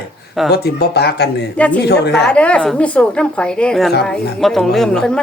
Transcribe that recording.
ค่ะ บ่ถิ่มบ่ปากันนี่ อย่าถิ่ม มีโชค อย่าปาเด้อ สิมีโชคนำข่อยเด้อ แม่น ครับ บ่ต้องลืมเนาะ เพิ่นมา